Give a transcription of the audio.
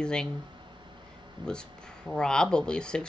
Was probably 6